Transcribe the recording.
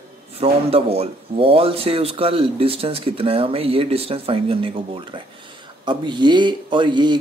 From the wall, wall से उसका distance कितना है, हमें ये डिस्टेंस फाइंड करने को बोल रहा है। अब ये और ये।